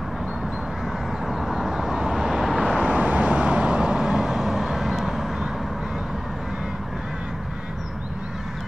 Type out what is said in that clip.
(no speech)